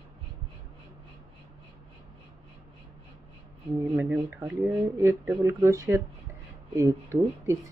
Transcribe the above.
ये मैंने उठा लिया है एक डबल क्रोशिया, एक दो, तीसरी।